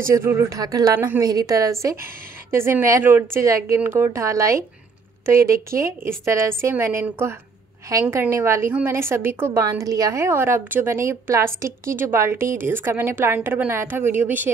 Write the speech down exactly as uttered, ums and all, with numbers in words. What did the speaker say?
ज़रूर उठा कर लाना मेरी तरह से, जैसे मैं रोड से जाके इनको उठा लाई। तो ये देखिए इस तरह से मैंने इनको हैंग करने वाली हूँ। मैंने सभी को बांध लिया है। और अब जो मैंने ये प्लास्टिक की जो बाल्टी, इसका मैंने प्लांटर बनाया था, वीडियो भी शेयर।